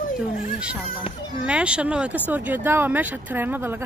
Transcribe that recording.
Doonaya, insha Allah. Meeshana way kasoo horjeedaa, waa meesha tareenada laga.